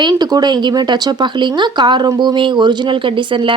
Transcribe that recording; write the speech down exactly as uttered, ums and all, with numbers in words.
Paint கூட எங்கேயுமே touch up ஆகலைங்க. Car ரொம்பவுமே ஒரிஜினல் கண்டிஷனில்.